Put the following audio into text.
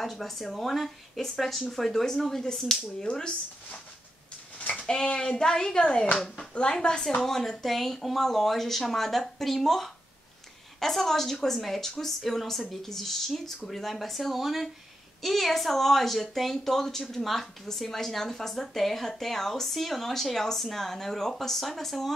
De Barcelona. Esse pratinho foi 2,95 euros. Daí, galera, lá em Barcelona tem uma loja chamada Primor. Essa loja de cosméticos eu não sabia que existia, descobri lá em Barcelona. E essa loja tem todo tipo de marca que você imaginar na face da terra, até Alce. Eu não achei Alce na Europa, só em Barcelona.